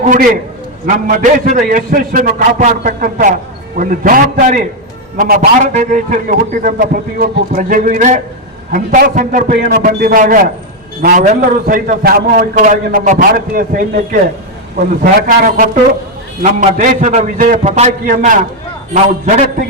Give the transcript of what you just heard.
ಕೂಡಿ ನಮ್ಮ ದೇಶದ ಯಶಸ್ಸನ್ನು ಕಾಪಾಡತಕ್ಕಂಥ ಒಂದು ಜವಾಬ್ದಾರಿ ನಮ್ಮ ಭಾರತ ದೇಶದಲ್ಲಿ ಹುಟ್ಟಿದಂಥ ಪ್ರತಿಯೊಬ್ಬ ಪ್ರಜೆಗೂ ಇದೆ. ಅಂಥ ಸಂದರ್ಭ ಏನೋ ಬಂದಿದಾಗ ನಾವೆಲ್ಲರೂ ಸಹಿತ ಸಾಮೂಹಿಕವಾಗಿ ನಮ್ಮ ಭಾರತೀಯ ಸೈನ್ಯಕ್ಕೆ ಒಂದು ಸಹಕಾರ ಕೊಟ್ಟು ನಮ್ಮ ದೇಶದ ವಿಜಯ ಪತಾಕಿಯನ್ನ ನಾವು ಜಗತ್ತಿಗೆ.